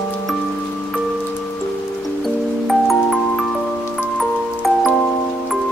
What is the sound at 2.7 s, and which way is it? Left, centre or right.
Music, centre.